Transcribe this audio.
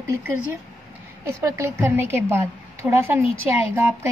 Click कीजिए। इस पर क्लिक करने के बाद थोड़ा सा नीचे आएगा आपका।